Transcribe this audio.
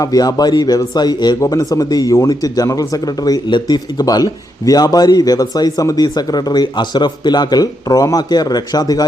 വ്യാപാരി വ്യവസായി ഏകോപന സമിതി unit general secretary Latheef Iqbal, വ്യാപാരി വ്യവസായി സമിതി secretary Ashraf Pilakkal, trauma care രക്ഷാധികാരി.